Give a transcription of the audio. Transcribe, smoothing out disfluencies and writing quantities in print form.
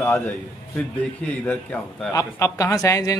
आ जाइए, फिर देखिए इधर क्या होता है। आप कहाँ से आए जैन?